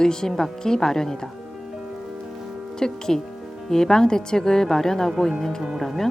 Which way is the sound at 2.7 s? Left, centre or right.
Centre.